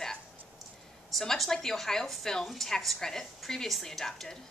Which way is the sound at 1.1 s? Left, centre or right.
Centre.